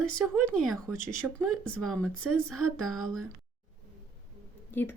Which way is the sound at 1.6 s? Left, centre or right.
Centre.